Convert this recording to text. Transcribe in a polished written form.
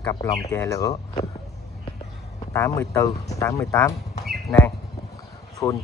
Cặp lồng chè lửa 84 88 nang full.